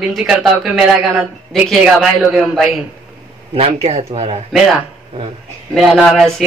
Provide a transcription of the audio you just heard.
विनती करता हूँ कि मेरा गाना देखिएगा भाई लोग एवं बहन। नाम क्या है तुम्हारा? मेरा? हाँ। मेरा नाम है।